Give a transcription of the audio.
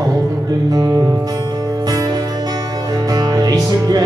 Overdue. Lisa.